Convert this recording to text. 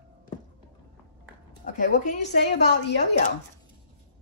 Okay, what can you say about the yo-yo?